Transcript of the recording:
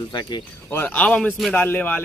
सके। और अब हम इसमें डालने वाले।